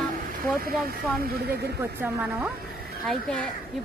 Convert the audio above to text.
పోతురాజు స్వామి గుడి దగ్గరికి వచ్చాం మనం. అయితే.